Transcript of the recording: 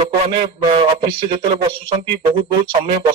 ଲୋକମାନେ ଅଫିସରେ ଯେତେବେଳେ ବସୁଛନ୍ତି, ବହୁତ ବହୁତ ସମୟ।